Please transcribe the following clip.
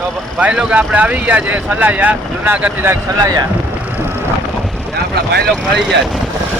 તો ભાઈ લોક, આપણે આવી ગયા છે સલાયા, જુનાગઢથી સલાયા. આપણા ભાઈ લોક મળી ગયા છે.